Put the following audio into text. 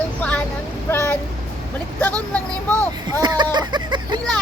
Ang paan ang brand. Baliktaron lang nimo. Oh, hila.